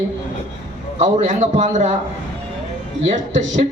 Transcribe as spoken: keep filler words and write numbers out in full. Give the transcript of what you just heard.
ಅವ್ರು ಹೆಂಗಪ್ಪ ಅಂದ್ರ ಎಷ್ಟು ಸಿಟ್ಟು.